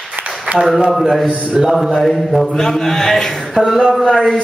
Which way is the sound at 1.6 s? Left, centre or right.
Right.